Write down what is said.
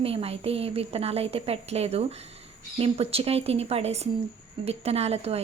మేమైతే ఏ విత్తనాలు అయితే పెట్టలేదు. మేము పుచ్చకాయ తిని పడేసిన విత్తనాలతో.